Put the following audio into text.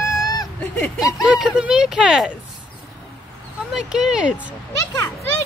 Look at the meerkats. Aren't they good? Meerkat.